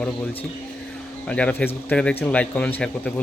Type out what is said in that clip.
আবারও বলছি, আর যারা ফেসবুক থেকে দেখছেন like comment share করতে।